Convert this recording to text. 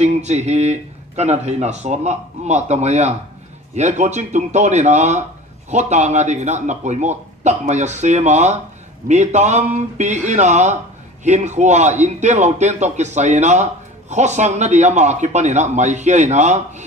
Chi hi kana theina sot ma ma tamaya ye coaching tung to ni na khota nga ding na na poimo tak maya sema mi tam pi ina hin khua in ten lo ten to ki saina khosang na dia ma ki panina mai hiaina.